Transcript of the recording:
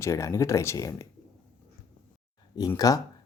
చేయడానికి ట్రై చేయండి. ఇంకా.